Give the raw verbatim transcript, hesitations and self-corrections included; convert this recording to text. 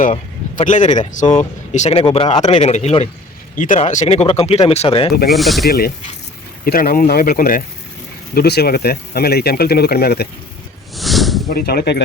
Fertiliser ಇದೆ. So ಈ ಸಗಣಿ ಗೊಬ್ಬರ ಆ ಥರನೇ ಇದೆ ನೋಡಿ. ಇಲ್ಲಿ ನೋಡಿ, ಈ ಥರ ಸಗಣಿ ಗೊಬ್ಬರ ಕಂಪ್ಲೀಟಾಗಿ ಮಿಕ್ಸ್ ಆದರೆ ಬೆಂಗಳೂರಂಥ ಸಿಟಿಯಲ್ಲಿ ಈ ಥರ ನಾವು ನಾವೇ ಬೆಳ್ಕೊಂಡ್ರೆ ದುಡ್ಡು ಸೇವ್ ಆಗುತ್ತೆ. ಆಮೇಲೆ ಈ ಕೆಮಿಕಲ್ ತಿನ್ನೋದು ಕಡಿಮೆ ಆಗುತ್ತೆ. ನೋಡಿ, ಚವಳೆಕಾಯಿ ಗಿಡ.